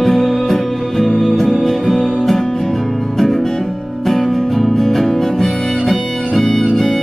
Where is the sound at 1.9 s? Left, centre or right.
Centre.